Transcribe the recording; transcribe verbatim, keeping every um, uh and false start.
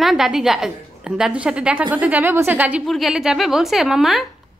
না দাদি দাদুর সাথে দেখা করতে যাবে বলছে, গাজীপুর গেলে যাবে বলছে মামা।